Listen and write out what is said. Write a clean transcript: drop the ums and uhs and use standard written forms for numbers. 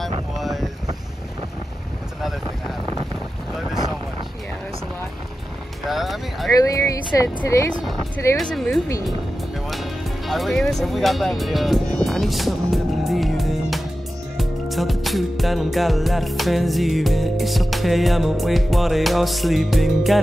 Was what's another thing that happened? I feel like there's so much. Yeah, there's a lot. Yeah, I mean, Earlier you said today was a movie. It wasn't. I wish Today was a if we got that video. I need something to believe in. Tell the truth, I don't got a lot of friends even. It's okay, I'm awake while they all sleeping. Got